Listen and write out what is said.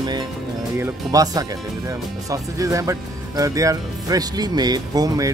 में ये लोग कुबासा कहते हैं, जैसे सॉसेजेस हैं but they are freshly made, home made.